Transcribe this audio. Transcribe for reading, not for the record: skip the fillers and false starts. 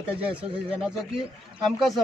तेजे एसोसिएशनाचो की आमकां.